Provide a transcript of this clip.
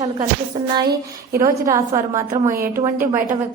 కనిపిస్తున్నాయి. ఈ రోజు రాశి వారు మాత్రం ఎటువంటి బయట.